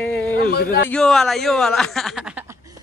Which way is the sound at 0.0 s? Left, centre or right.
Centre.